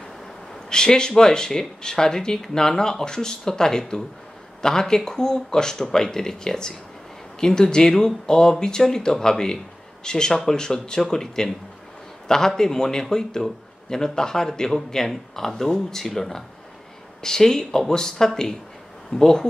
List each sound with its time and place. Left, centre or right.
0.7 s a man's voice: centre